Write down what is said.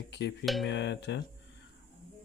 KP में आया था।